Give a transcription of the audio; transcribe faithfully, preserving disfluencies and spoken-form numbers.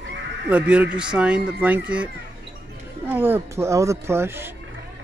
The Beetlejuice sign, the blanket, all the pl- all the plush.